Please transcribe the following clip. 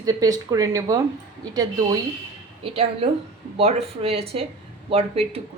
Paste করে নেব। এটা দই, এটা হলো বরফ রয়েছে, বরফের টুকরো।